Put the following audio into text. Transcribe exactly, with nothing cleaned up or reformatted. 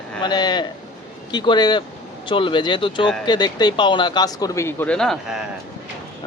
মানে কি করে চলবে, যেহেতু চোখকে দেখতেই পাও না, কাজ করবে কি করে না? হ্যাঁ।